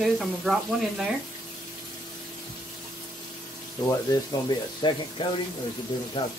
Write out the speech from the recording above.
I'm going to drop one in there. So what, this going to be a second coating, or is it different type of